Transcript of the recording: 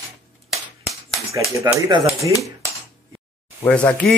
Sus cachetaditas así. Pues aquí.